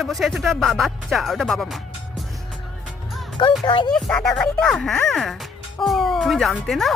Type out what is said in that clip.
বসে আছে ওটা বাচ্চা, ওটা বাবা মা। কোনটা? ওই যে সাদা কোনটা? হ্যাঁ। ও। তুমি জানতে না?